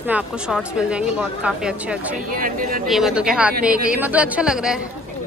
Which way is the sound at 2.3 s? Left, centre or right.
Right.